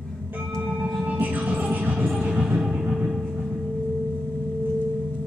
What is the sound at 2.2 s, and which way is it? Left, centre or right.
Train, centre.